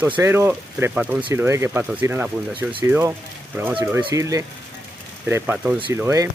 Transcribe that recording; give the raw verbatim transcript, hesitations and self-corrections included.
Cero, Trepatón Siloé, que patrocina la Fundación Sidó, programa Siloé Sible, Trepatón Siloé.